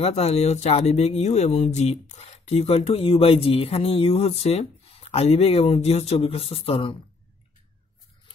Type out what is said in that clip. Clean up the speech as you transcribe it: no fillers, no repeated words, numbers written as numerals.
তাহলে হচ্ছে আদিবেগ ইউ এবং g, T equal to U by g। এখানে ইউ হচ্ছে আদিবেগ এবং জি হচ্ছে অভিকর্ষ ত্বরণ।